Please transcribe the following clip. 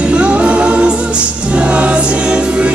Does it?